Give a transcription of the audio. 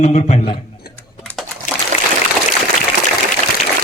Number पहिला आहे.